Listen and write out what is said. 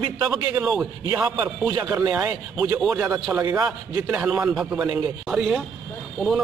तबके के लोग यहाँ पर पूजा करने आए, मुझे और ज्यादा अच्छा लगेगा जितने हनुमान भक्त बनेंगे। हैं उन्होंने।